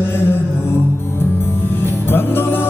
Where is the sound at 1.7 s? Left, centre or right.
Left.